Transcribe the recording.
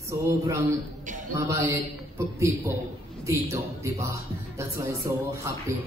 Sobrang mabait people dito, di ba? That's why so happy.